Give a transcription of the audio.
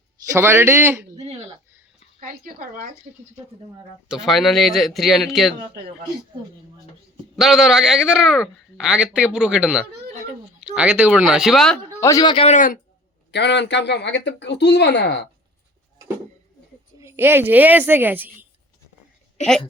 সবাই রেডি? তো ফাইনালি এই যে 300K। দাঁড়াও দাঁড়াও, আগে আগে দাঁড়াও, আগের থেকে পুরো কেটে না, আগে থেকে পুরো না। শিবা, ও শিবা, ক্যামেরাম্যান ক্যামেরাম্যান, কাম কাম, আগের থেকে তুলবা না। এই যে এসে গেছি।